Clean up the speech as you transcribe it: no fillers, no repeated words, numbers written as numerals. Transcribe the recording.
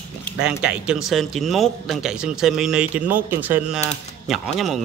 Đang chạy chân sên 91, đang chạy chân sên mini 91, chân sên nhỏ nha mọi người.